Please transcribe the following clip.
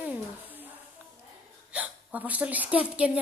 Ο Αποστόλης σκέφτηκε μια.